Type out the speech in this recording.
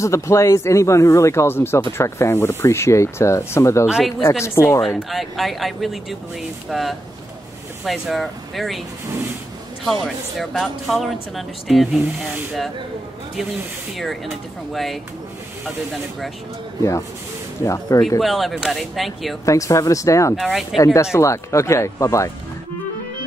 Of the plays, anyone who really calls himself a Trek fan would appreciate some of those exploring. I really do believe the plays are very tolerance. They're about tolerance and understanding and dealing with fear in a different way other than aggression. Yeah, yeah, very good. Be well, everybody. Thank you. Thanks for having us down. All right, take care, And best of luck. Okay, bye-bye.